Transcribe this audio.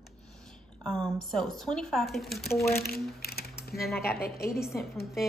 So it's $25.54. And then I got back 80 cents from